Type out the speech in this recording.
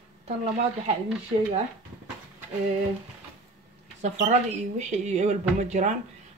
Tan labaad waxaa idin sheegaa, safarada iyo wixii iyo ebelba ma jiraan.